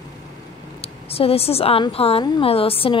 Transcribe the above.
So this is Anpan, my little cinnamon